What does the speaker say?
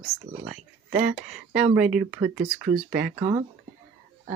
Just like that. Now I'm ready to put the screws back on.